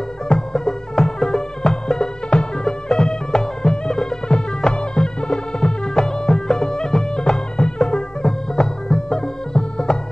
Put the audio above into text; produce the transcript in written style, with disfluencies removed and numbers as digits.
(no speech)